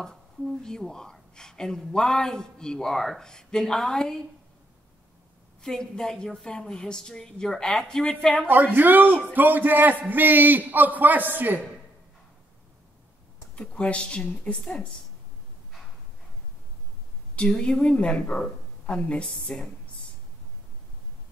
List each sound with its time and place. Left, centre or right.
0.0 s a woman's voice: centre
5.6 s a woman's voice: centre
8.5 s a man's voice: right
13.6 s a woman's voice: centre
17.4 s a woman's voice: centre